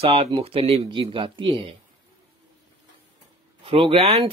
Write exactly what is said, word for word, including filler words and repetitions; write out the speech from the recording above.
साथ मुख्तलिफ गीत गाती है। Fragrant.